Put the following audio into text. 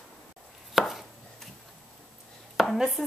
And this is